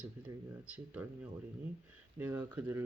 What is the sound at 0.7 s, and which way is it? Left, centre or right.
Speech, centre.